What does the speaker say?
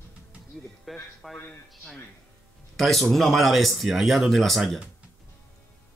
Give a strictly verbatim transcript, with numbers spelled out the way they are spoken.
You're the best fighter in China. Tyson, una mala bestia, allá donde las haya.